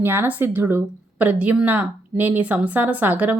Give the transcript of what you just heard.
జ్ఞానసిద్ధుడు ప్రద్యుమ్న, నేనీ సంసార సాగరం.